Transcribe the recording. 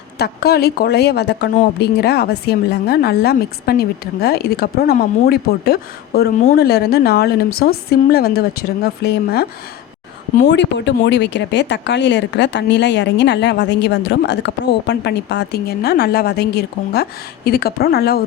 தக்காளி கொலைய வதக்கணும் அப்படிங்கிற அவசியம் இல்லைங்க. நல்லா மிக்ஸ் பண்ணி விட்டுருங்க. இதுக்கப்புறம் நம்ம மூடி போட்டு ஒரு 3லேருந்து 4 நிமிஷம் சிம்மில் வந்து வச்சுருங்க ஃப்ளேமை. மூடி போட்டு மூடி வைக்கிறப்பே தக்காளியில் இருக்கிற தண்ணியெலாம் இறங்கி நல்லா வதங்கி வந்துடும். அதுக்கப்புறம் ஓப்பன் பண்ணி பார்த்தீங்கன்னா நல்லா வதங்கி இருக்குங்க. இதுக்கப்புறம் நல்லா ஒரு